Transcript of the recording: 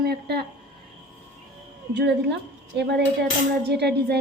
আমি একটা জুড়ে দিলাম। এবারে এটা তোমরা যেটা ডিজাইন।